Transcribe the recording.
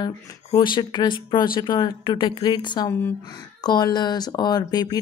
crochet dress project or to decorate some collars or baby.